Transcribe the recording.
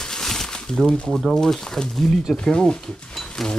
Пленку удалось отделить от коробки.